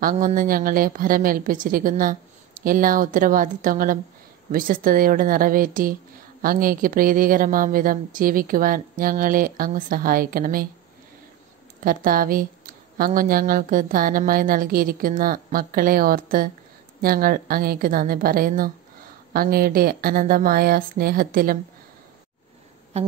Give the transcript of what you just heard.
അങ്ങൊന്ന് ഞങ്ങളെ ഭരമേൽപ്പിച്ചിരിക്കുന്ന എല്ലാ ഉത്തരവാദിത്വങ്ങളും വിശ്വസ്തയോടെ നിറവേറ്റി അങ്ങേക്ക് പ്രീതികരമാം വിധം ജീവിക്കുവാൻ ഞങ്ങളെ അങ്ങ് സഹായിക്കണമേ. കർത്താവേ, അങ്ങ് ഞങ്ങൾക്ക് ദാനമായി നൽകിയിരിക്കുന്ന മക്കളെ ഓർത്ത് ഞങ്ങൾ അങ്ങേക്ക് നന്ദി പറയുന്നു. അങ്ങയുടെ അനന്തമായ സ്നേഹത്തിലും.